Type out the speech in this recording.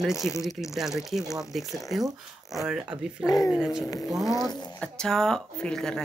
मैंने चीकू की क्लिप डाल रखी है, वो आप देख सकते हो। और अभी फ़िलहाल मेरा चीकू बहुत अच्छा फील कर रहा है।